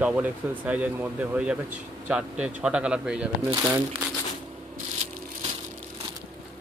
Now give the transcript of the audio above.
XXL সাইজের মধ্যে হয়ে যাবে, 4টে 6টা কালার পেয়ে যাবেন। প্যান্ট।